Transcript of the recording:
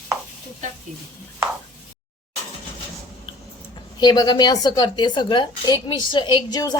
तूप टाकते. हे बघा, मी असं करते सगळं एक मिश्र एक जीव.